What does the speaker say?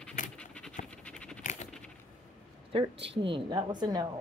13. That was a no.